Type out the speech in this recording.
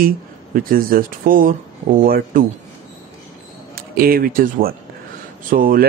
which is just 4 over 2, A which is 1. So